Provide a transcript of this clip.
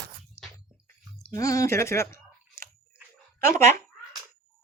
Sarap, sarap. Kaon ka pa?